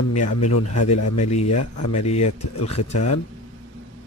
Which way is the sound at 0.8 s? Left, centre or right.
Left.